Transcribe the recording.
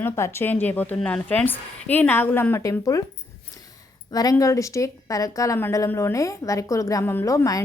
పరిచయం చేయబోతున్నాను ఫ్రెండ్స్. ఈ నాగులమ్మ టెంపుల్ వరంగల్ డిస్టిక్ పరకాల మండలంలోని వరికోలు గ్రామంలో.